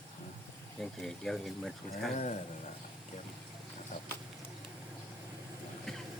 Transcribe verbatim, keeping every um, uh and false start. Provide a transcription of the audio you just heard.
ยังสิเดี๋ยวเห็นเหมือนสุทาง เออนั่นล่ะเขียนนะครับ